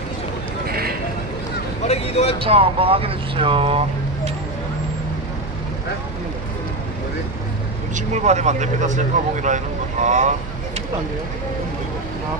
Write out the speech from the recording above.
빠르게 이동해. 한번 확인해 주세요. 음식물 버리면 안 됩니다. 셀카봉이라 이런 거 다. 안 돼요?